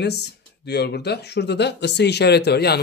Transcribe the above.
Diyor burada. Şurada da ısı işareti var. Yani